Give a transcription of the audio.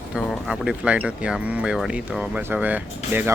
તો આપણી ફ્લાઇટ હતી આ મુંબઈવાળી. તો બસ હવે બેગ.